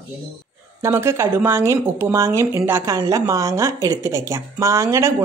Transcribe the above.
നമുക്ക് കടുമാങ്ങയും ഉപ്പുമാങ്ങയും ഉണ്ടാക്കാനുള്ള മാങ്ങ എടുത്ത് വെക്കാം. മാങ്ങയുടെ